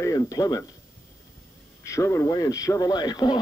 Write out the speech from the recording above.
And Plymouth. Sherman Way and Chevrolet.